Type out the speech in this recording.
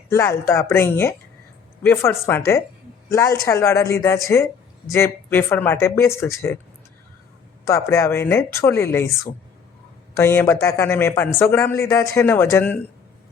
લાલ. તો આપણે અહીંયા વેફર્સ માટે લાલ છાલવાળા લીધા છે, જે વેફર માટે બેસ્ટ છે. તો આપણે હવે એને છોલી લઈશું. તો અહીંયા બટાકાને મેં 500 ગ્રામ લીધા છે ને વજન.